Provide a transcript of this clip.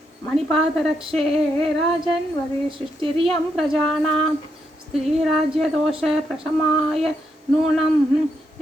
मणिपादरक्षे राजन्वदे सृष्टिरियं प्रजानां स्त्रीराज्यदोषप्रशमाय नूनं।